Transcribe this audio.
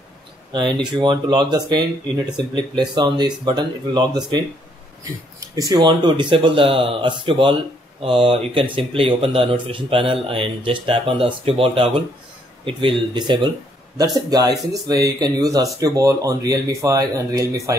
And if you want to lock the screen, you need to simply press on this button, it will lock the screen. If you want to disable the AssistiveBall, you can simply open the notification panel and just tap on the AssistiveBall toggle. It will disable. That's it guys. In this way you can use AssistiveBall on Realme 5 and Realme 5.